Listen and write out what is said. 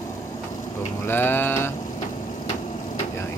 Pemula yang